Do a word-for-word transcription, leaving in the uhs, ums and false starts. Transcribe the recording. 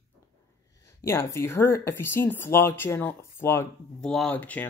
Yeah, if you heard, if you've seen Vlog channel, Vlog, Vlog channel.